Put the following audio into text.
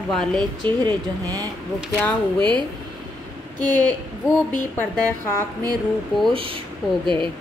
वाले चेहरे जो हैं वो क्या हुए कि वो भी पर्दा खाक में रूपोश हो गए।